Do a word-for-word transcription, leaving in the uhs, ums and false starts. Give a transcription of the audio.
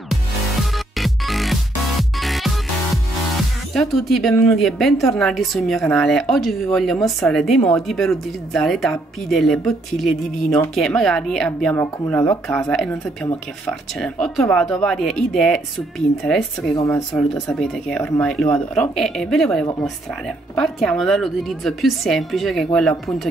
Ciao a tutti, benvenuti e bentornati sul mio canale. Oggi vi voglio mostrare dei modi per utilizzare i tappi delle bottiglie di vino che magari abbiamo accumulato a casa e non sappiamo che farcene. Ho trovato varie idee su Pinterest, che come al solito sapete che ormai lo adoro, e ve le volevo mostrare. Partiamo dall'utilizzo più semplice, che è quello appunto.